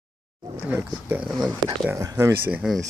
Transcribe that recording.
Look at that. Look at that. Let me see. Let me see.